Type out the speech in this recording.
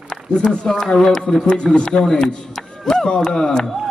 This is a song I wrote for the Queens of the Stone Age. It's called.